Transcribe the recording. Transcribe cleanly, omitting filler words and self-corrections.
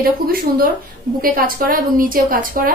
এটা খুবই সুন্দর, বুকে কাজ করা এবং নিচেও কাজ করা।